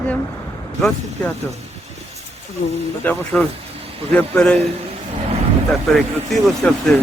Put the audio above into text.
25-го. Тому що вже так перекрутилося все.